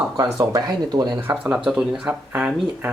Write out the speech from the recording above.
ก่อนส่งไปให้ในตัวเลยนะครับสำหรับเจ้าตัวนี้นะครับ Army.